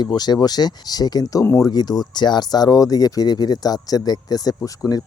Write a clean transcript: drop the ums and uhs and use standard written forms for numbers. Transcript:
বসে বসে সে কিন্তু মুরগি ধুচ্ছে আর চারোদিকে ফিরে ফিরে চাচ্ছে, দেখতেছে পুষ্কুনির।